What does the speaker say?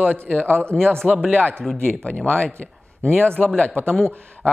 Не озлоблять людей, понимаете? Не озлоблять. Потому